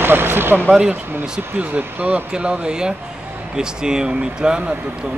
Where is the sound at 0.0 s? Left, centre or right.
Right.